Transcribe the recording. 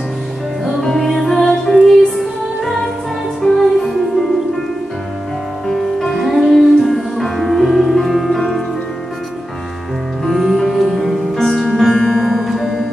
The withered leaves collect at my feet, and the wind begins to moan.